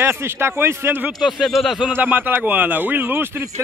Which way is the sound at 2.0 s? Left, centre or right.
Right.